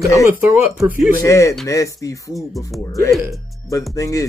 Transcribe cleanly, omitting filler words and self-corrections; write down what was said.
I'm gonna throw up profusely. You had nasty food before, right? Yeah. But the thing is,